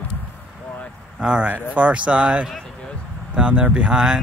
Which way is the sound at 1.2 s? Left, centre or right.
Centre.